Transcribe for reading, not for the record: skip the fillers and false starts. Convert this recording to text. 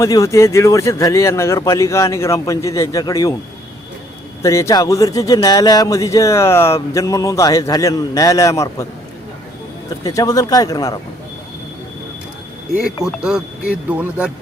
मध्ये होते, 1.5 वर्ष झाले या नगरपालिका आणि ग्रामपंचायत यांच्याकडे येऊन. तर याच्या अगोदरचे जे न्यायालयामध्ये जे जन्मनोंद आहे झाल्या न्यायालयामार्फत, तर त्याच्याबद्दल काय करणार आपण? एक होतं की 2000.